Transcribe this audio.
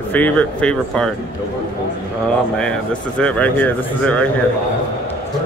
Favorite, favorite part. Oh man, this is it right here. This is it right here.